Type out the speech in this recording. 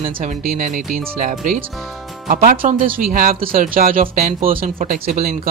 17 and 18 slab rates. Apart from this, we have the surcharge of 10% for taxable income.